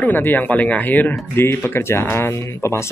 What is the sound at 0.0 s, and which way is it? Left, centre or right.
Speech, left.